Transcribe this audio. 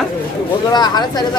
বন্ধুরা 4,500।